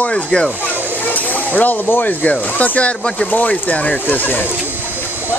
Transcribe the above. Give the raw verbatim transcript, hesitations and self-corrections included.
Boys go? Where'd all the boys go? I thought you had a bunch of boys down here at this end.